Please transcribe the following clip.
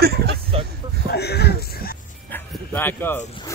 Back up.